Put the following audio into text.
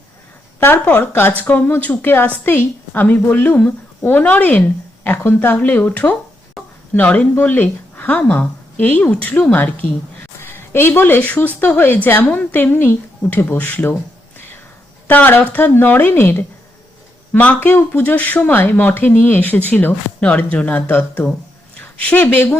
তারপর কাজকর্ম চুকে আসতেই আমি বললুম, ও নরেন, এখন তাহলে ওঠো। নরেন বললে, হ্যাঁ মা, এই উঠলুম আর কি। এই বলে সুস্থ হয়ে যেমন তেমনি উঠে বসল। তার অর্থাৎ নরেনের মাকেও পুজোর সময় মঠে নিয়ে এসেছিল নরেন্দ্রনাথ দত্ত। সে বেগুন।